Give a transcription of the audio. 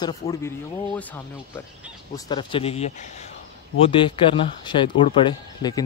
तरफ उड़ भी रही है, वो सामने ऊपर उस तरफ चली गई है। वो देख कर ना शायद उड़ पड़े, लेकिन।